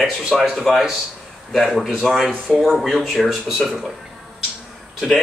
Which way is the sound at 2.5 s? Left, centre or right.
Centre.